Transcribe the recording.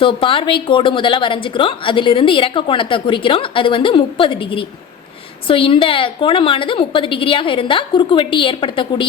So பார்வை கோடு முதல்ல வரைஞ்சிக்கிறோம். அதிலிருந்து இறக்க கோணத்தை குறிக்கிறோம். அது வந்து 30 டிகிரி. ஸோ இந்த கோணமானது 30 டிகிரியாக இருந்தால் குறுக்கு வெட்டி ஏற்படுத்தக்கூடிய